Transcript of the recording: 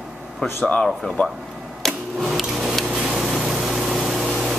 Push the autofill button.